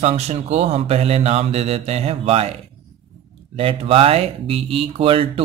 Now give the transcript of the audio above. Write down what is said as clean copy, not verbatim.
Function को हम पहले नाम दे देते हैं y। Let y be equal to.